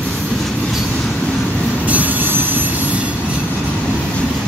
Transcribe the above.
(no speech)